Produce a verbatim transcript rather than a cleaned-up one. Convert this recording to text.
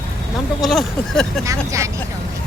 নামটা বলো। নাম জানি সবাই।